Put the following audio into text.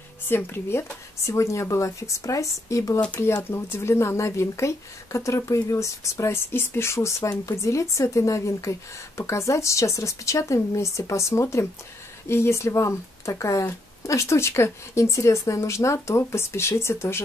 Всем привет! Сегодня я была в Fix Price и была приятно удивлена новинкой, которая появилась в Fix Price, и спешу с вами поделиться этой новинкой, показать. Сейчас распечатаем вместе, посмотрим. И если вам такая штучка интересная нужна, то поспешите тоже.